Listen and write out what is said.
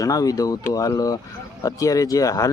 જણાવી દઉં તો હાલ અત્યારે જે હાલ.